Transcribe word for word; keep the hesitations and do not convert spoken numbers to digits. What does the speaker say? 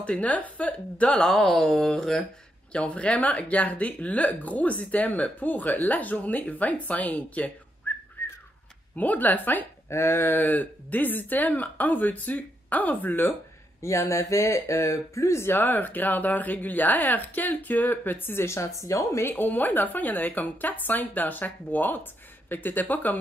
Neuf dollars qui ont vraiment gardé le gros item pour la journée vingt-cinq. Mot de la fin, euh, des items en veux-tu, en v'là. Il y en avait euh, plusieurs grandeurs régulières, quelques petits échantillons, mais au moins, dans le fond, il y en avait comme quatre cinq dans chaque boîte. Fait que t'étais pas comme